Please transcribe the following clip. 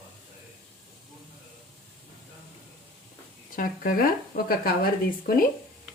చక్కగా ఒక కవర్ తీసుకుని.